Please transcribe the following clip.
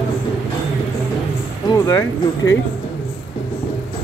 Hello there, you okay?